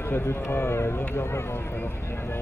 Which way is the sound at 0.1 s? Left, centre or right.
Left.